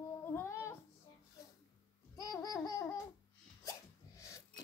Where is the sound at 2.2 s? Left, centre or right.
Centre.